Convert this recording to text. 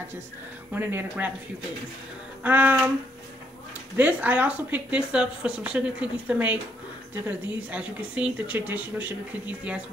I just went in there to grab a few things. I also picked this up for some sugar cookies to make, because these, as you can see, the traditional sugar cookies, yes,